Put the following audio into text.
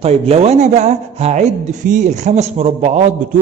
طيب لو أنا بقى هعد في الخمس مربعات بتوع.